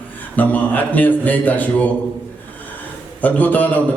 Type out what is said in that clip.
ನಮ್ಮ ಆತ್ಮೀಯ ಸ್ನೇಹಿತ ಶಿವು ಅದ್ಭುತವಾದ ಒಂದು.